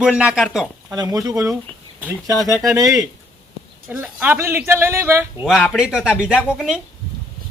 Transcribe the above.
બોલ ના કરતો. અને હું શું કહું છું, રિક્ષા છે કે નહીં? એટલે આપણી રિક્ષા લઈ લઈ ભાઈ. હવે આપણી તો તા બીજા કોકની.